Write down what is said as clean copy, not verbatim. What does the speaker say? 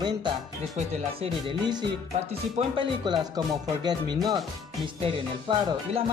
Después de la serie de Lizzie, participó en películas como Forget Me Not, Misterio en el Faro y La